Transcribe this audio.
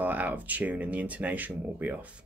Out of tune and the intonation will be off.